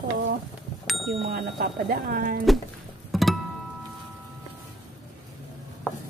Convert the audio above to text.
Yung mga napapadaan.